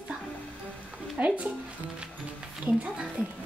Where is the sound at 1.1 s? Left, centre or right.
Right.